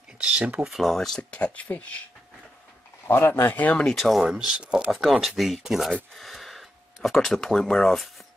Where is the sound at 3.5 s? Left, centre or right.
Left.